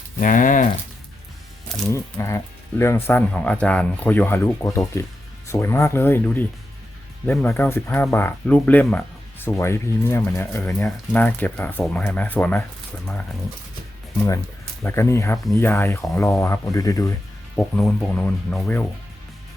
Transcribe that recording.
นะ อันนี้นะฮะเรื่องสั้นของอาจารย์โคโยฮารุโกโตกิ สวยมากเลยดูดิ เล่มละ95 บาท รูปเล่มอ่ะ สวยพรีเมียมอันเนี้ยเออเนี้ยน่าเก็บสะสมมาให้ไหมสวยไหมสวยมากอันนี้ เงิน แล้วก็นี่ครับ นิยายของรอครับดูดูดูปกนูนปกนูน novel.